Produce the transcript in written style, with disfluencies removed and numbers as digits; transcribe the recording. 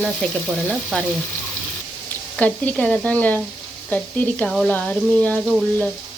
என்ன சேர்க்க போகிறேன்னா பாருங்கள், கத்திரிக்காய் தாங்க. கத்திரிக்காய் அவ்வளோ அருமையாக உள்ள.